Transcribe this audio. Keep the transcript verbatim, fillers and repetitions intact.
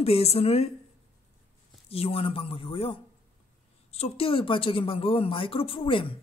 배선을 이용하는 방법이고요. 소프트웨어적인 방법은 마이크로 프로그램.